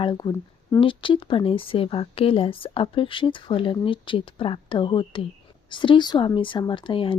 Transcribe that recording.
बाळगून निश्चितपणे सेवा केल्यास अपेक्षित फल निश्चित प्राप्त होते. श्री स्वामी समर्थ.